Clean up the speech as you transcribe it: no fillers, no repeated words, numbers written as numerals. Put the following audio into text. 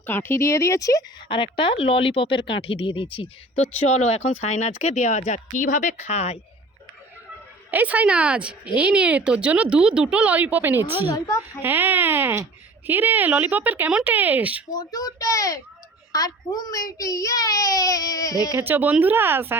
কাঠি দিয়ে দিয়েছি আর একটা ললিপপের কাঠি দিয়ে দিয়েছি। তো চলো এখন সাইনাজকে দেওয়া যাক কিভাবে খায়। এই সাইনাজ, এই নে তোর জন্য দুটো ললিপপ এনেছি। হ্যাঁ, কি রে ললিপপের কেমন টেস্ট? প্রচুর টেস্ট আর খুব মিষ্টি। দেখেছো বন্ধুরা?